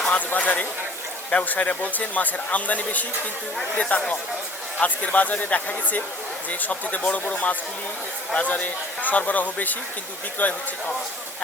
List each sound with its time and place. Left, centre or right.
0.3 s speech: left